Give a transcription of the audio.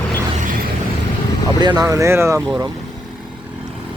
அப்படியே நாங்கள் நேராக தான் போகிறோம்.